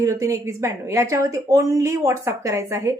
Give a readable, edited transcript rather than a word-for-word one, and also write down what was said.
032192 याच्यावरती only WhatsApp करायचं आहे.